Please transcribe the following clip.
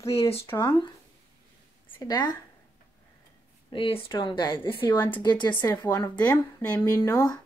Really strong. See that? Really strong, guys. If you want to get yourself one of them, let me know.